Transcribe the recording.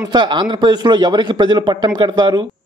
ఆంధ్రప్రదేశ్లో ఎవరికి ప్రజలు పట్టం కడతారు?